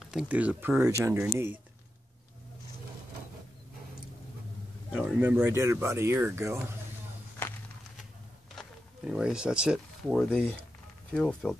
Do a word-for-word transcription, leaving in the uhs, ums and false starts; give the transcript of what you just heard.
I think there's a purge underneath. I don't remember, I did it about a year ago. Anyways, that's it for the fuel filter.